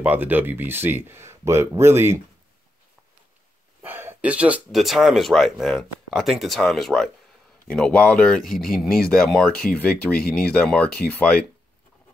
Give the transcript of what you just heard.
By the WBC. But really, it's just the time is right, man. I think the time is right. You know, Wilder, he needs that marquee victory. He needs that marquee fight.